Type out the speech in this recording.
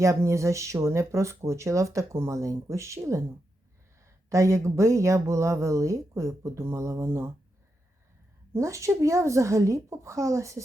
Я б ні за що не проскочила в таку маленьку щілину. Та якби я була великою, подумала воно, нащо б я взагалі попхалася?